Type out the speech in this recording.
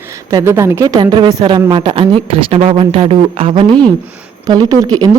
పెద్దదానికే tender వేశారనమాట అని కృష్ణబాబు అంటాడు. అవని పల్లెటూరికి ఎందుకు